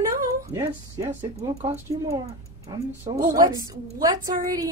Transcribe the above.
No. Yes, it will cost you more. I'm so sorry. What's already